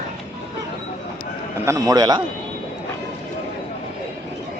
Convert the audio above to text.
ఎంత? 3000?